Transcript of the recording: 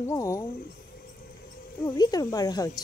நம்ம வீட்டை ரொம்ப அழகாக வச்சு.